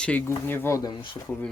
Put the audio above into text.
Dzisiaj głównie wodę muszę powiedzieć.